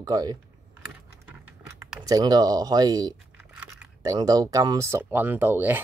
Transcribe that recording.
具，整個可以頂到金屬溫度嘅。